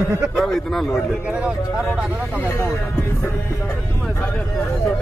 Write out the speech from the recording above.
तब इतना लोड लेते हैं। अच्छा रोड आता था तब ऐसा होता था।